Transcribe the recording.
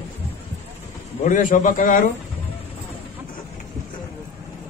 బొడిగె శోభక్క గారు.